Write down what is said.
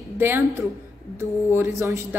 Dentro do horizonte da